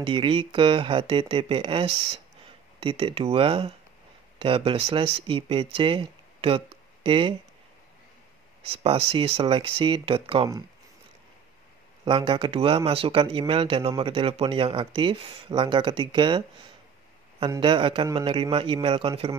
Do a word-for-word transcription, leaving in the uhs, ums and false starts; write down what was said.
Diri ke H T T P S titik dua double slash I P C dot e spasi seleksi dot com. Langkah kedua, masukkan email dan nomor telepon yang aktif. Langkah ketiga, Anda akan menerima email konfirmasi.